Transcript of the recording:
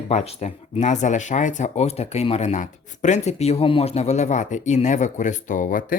Бачите, в нас залишається ось такий маринад. В принципі, його можна виливати і не використовувати.